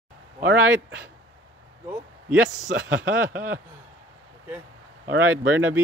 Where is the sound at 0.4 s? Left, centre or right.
Right.